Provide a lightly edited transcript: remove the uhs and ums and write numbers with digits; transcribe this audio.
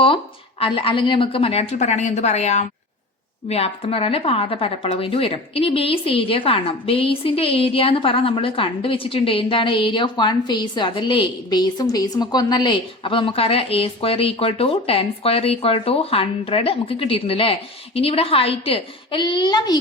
അല്ലെങ്കിൽ നമുക്ക് മലയാളത്തിൽ പറയുകയാണെങ്കിൽ എന്ത് പറയാം? വ്യാപ്തം എന്ന് പറഞ്ഞാൽ പാദ പരപ്പളവിന്റെ ഉയരം. ഇനി ബേസ് ഏരിയ കാണണം. ബേസിന്റെ ഏരിയ എന്ന് പറഞ്ഞാൽ നമ്മൾ കണ്ടുവച്ചിട്ടുണ്ട്. എന്താണ്? Area of one face അതല്ലേ? ബേസും ഫേസും ഒക്കെ ഒന്നല്ലേ? അപ്പൊ നമുക്കറിയാം A square equal to 10 square equal to 100 നമുക്ക് കിട്ടിയിട്ടുണ്ട് അല്ലേ? ഇനി ഇവിടെ ഹൈറ്റ് എല്ലാം.